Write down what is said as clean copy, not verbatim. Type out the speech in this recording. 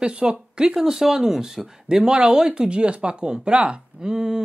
Pessoa clica no seu anúncio, demora 8 dias para comprar,